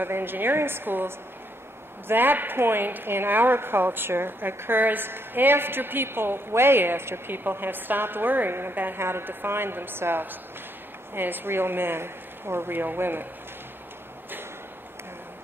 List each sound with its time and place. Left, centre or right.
0.0 s a woman's voice: right